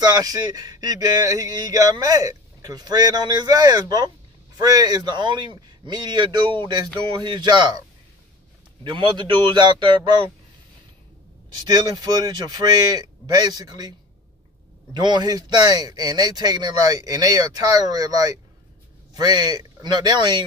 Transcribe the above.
Shit, he got mad. Cause Fred on his ass, bro. Fred is the only media dude that's doing his job. The other dudes out there, bro, stealing footage of Fred, basically doing his thing, and they taking it like, and they are titled it like Fred. No, they don't even.